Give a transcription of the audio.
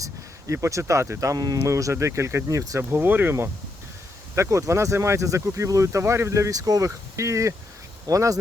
і почитати. Там ми вже декілька днів це обговорюємо. Так от, вона займається закупівлею товарів для військових, і вона